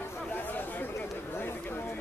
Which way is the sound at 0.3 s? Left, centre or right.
Left.